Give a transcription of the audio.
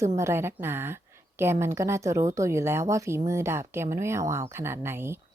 ซึมอะไรนักหนา แกมันก็น่าจะรู้ตัวอยู่แล้วว่าฝีมือดาบแกมันไม่เอาอ่าวขนาดไหน